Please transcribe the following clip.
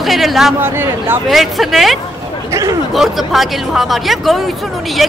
Փողերը լավ վերցնեն գործը փակելու համար եւ գոյություն ունի։